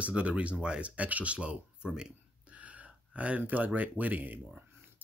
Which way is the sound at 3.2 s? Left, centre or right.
Right.